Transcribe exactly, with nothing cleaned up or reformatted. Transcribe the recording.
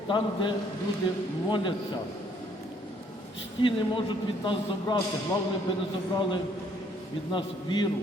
Там, де люди моляться, стіни можуть від нас забрати, головне, би не забрали від нас віру.